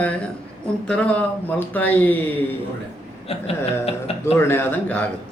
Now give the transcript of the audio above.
ಒಂಥರ ಮಲ್ತಾಯಿ ಧೋರಣೆ ಆದಂಗೆ ಆಗುತ್ತೆ.